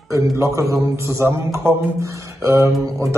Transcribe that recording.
In lockerem Zusammenkommen. Und